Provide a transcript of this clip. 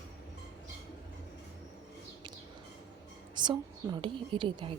So ನೋಡಿ, ಈ ರೀತಿಯಾಗಿ.